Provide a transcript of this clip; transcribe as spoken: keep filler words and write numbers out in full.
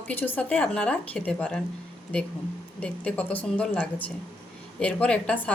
কিছুর সাথে আপনারা খেতে পারেন। দেখুন, দেখতে কত সুন্দর লাগছে। এরপর একটা।